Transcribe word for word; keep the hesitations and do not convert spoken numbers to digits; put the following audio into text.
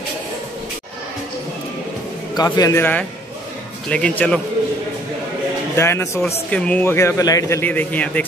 काफ़ी अंधेरा है, लेकिन चलो डायनासोर्स के मुंह वगैरह पे लाइट जल रही है, देखिए यहाँ देख।